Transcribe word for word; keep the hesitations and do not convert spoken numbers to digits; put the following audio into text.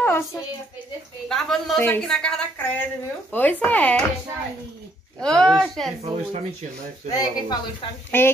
Louça. Lavando louça aqui na casa da Crese, viu? Pois é. Ô, Jesus. Quem falou está mentindo, né? É, quem falou está mentindo.